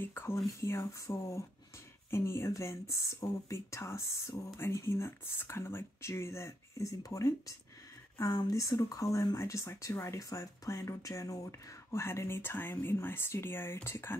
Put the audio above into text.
A column here for any events or big tasks or anything that's kind of like due that is important. This little column I just like to write if I've planned or journaled or had any time in my studio to kind